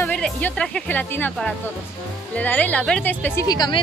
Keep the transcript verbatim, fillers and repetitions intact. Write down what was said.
Verde. Yo traje gelatina para todos. Le daré la verde específicamente.